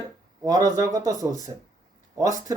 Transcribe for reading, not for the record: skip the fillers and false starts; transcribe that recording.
অরাজকতা চলছে, অস্থির।